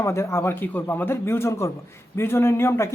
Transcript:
আমাদের আবার কি করব, আমাদের বিয়োজন করব। বিয়োজনের নিয়মটা কি?